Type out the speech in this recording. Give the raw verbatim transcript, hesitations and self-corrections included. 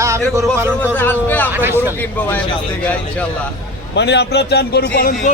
আমি গরু পালন করবো। আমরা গরু কিনবো ভাইয়ের কাছ থেকে ইনশাআল্লাহ। মানে আপনারা চান গরু পালন।